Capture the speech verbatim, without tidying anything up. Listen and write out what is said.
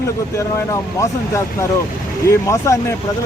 తీవ్రమైన మోసం చేస్తున్నారు. ఈ మోసాన్ని ప్రజలు.